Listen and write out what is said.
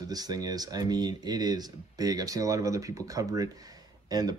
This thing is. I mean, it is big. I've seen a lot of other people cover it, and the